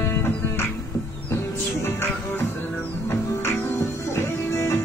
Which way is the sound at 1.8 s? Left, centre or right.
Left.